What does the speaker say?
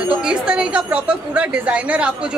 तो इस तरह का प्रॉपर पूरा डिजाइनर आपको जो।